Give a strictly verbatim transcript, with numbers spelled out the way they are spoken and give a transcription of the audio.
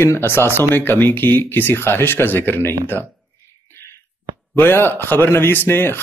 असासों में कमी की किसी ख्वाहिश का जिक्र नहीं था। गोया खबर नवीस ने।